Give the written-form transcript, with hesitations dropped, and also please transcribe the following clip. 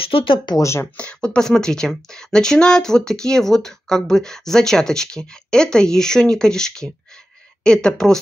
Что-то позже. Вот посмотрите, начинают вот такие вот как бы зачаточки. Это еще не корешки. Это просто.